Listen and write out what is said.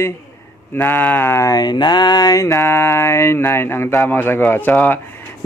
9, 9, 9, 9 ang tamang sagot. So,